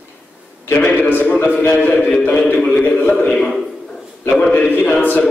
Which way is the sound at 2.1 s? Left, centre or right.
Centre.